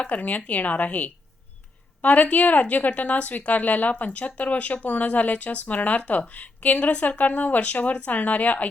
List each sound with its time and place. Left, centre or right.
0.0 s speech: left